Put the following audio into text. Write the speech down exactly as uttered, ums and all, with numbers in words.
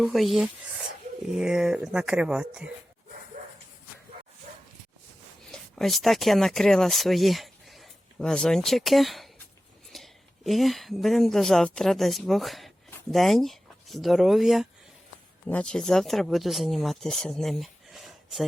Другої і накривати. Ось так я накрила свої вазончики. І будемо до завтра, дасть Бог день, здоров'я. Значить, завтра буду займатися з ними.